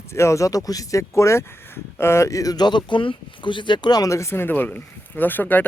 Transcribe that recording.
যত খুশি চেক করে, যতক্ষণ খুশি চেক করে আমাদের কাছে নিতে পারবেন। দর্শক, গাড়িটা।